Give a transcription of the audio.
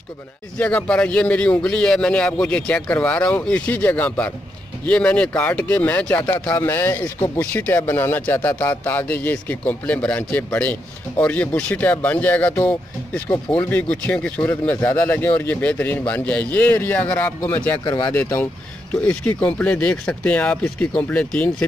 को बनाया। इस जगह पर ये मेरी उंगली है, मैंने आपको ये चेक करवा रहा हूँ। इसी जगह पर ये मैंने काट के, मैं चाहता था, मैं इसको बुशी टाइप बनाना चाहता था ताकि ये इसकी कोम्पलें ब्रांचें बढ़ें और ये बुशी टाइप बन जाएगा तो इसको फूल भी गुच्छियों की सूरत में ज़्यादा लगे और ये बेहतरीन बन जाए। ये एरिया अगर आपको मैं चेक करवा देता हूँ तो इसकी कोम्पलें देख सकते हैं आप, इसकी कोम्पलें 3 से।